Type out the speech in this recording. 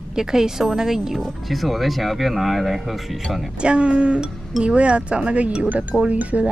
也可以收那个油。其实我在想要不要拿来喝水算了。这样你为了找那个油的过滤是。